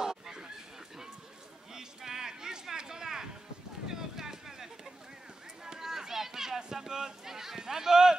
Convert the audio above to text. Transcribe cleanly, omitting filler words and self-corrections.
Nyisd már, Zalán! Ugyanott állsz mellette! Közel, közel, szemből! Szemből!